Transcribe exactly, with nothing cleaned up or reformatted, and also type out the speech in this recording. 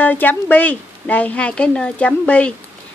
Chấm bi. Đây, hai cái nơ chấm bi.